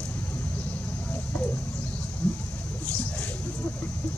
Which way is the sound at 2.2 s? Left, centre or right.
Centre.